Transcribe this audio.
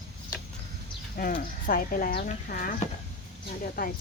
ใส่ไปแล้วนะคะ แล้วเดี๋ยวต่าย